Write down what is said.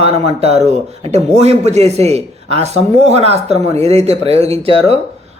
అంటారు. అంటే మోహింపజేసే ఆ సమ్మోహనాస్త్రమును ఏదైతే ప్రయోగించారో.